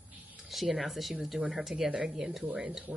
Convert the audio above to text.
She announced that she was doing her Together Again tour in